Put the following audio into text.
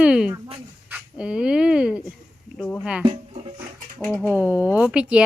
ดูค่ะ โอ้โห พี่เจี๊ยบ